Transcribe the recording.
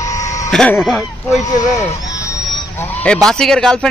এই বাসিকের গার্লফ্রেন্ড।